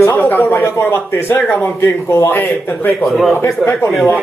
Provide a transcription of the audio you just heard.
Savukorva korvattiin Serranon kinkulla. Ei, pekonilla. Pekonilla.